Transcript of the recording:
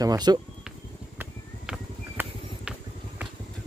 Kita masuk.